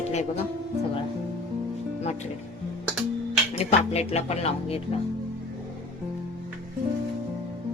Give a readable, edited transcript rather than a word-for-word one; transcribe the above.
घेतलंय बघा सगळं मटेरियल आणि पापलेटला पण लावून घेतलं.